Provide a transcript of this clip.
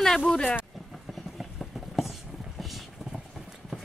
Nebude.